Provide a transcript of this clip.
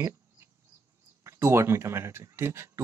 Two watt meter method से, ठीक है।